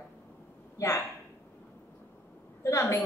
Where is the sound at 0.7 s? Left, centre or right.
Left.